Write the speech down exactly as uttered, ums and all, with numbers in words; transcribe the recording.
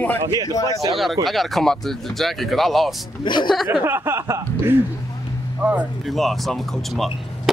Oh, he had to flex that real quick. I gotta, I gotta come out the, the jacket because I lost. All right. You lost, so I'm gonna coach him up.